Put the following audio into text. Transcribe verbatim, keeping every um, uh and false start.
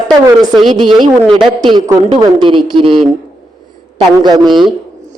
ஒரு செய்தியை உன்னிடத்தில் கொண்டு வந்திருக்கிறேன். தங்கமே.